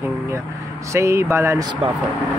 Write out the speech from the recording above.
Say Balance Buffer.